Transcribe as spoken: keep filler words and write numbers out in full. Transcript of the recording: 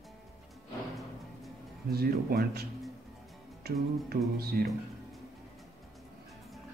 zero point two two zero.